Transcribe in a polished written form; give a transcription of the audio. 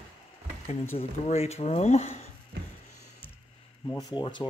Get into the great room. More floor tour.